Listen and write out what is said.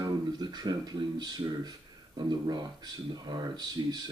Of the trampling surf on the rocks and the hard sea.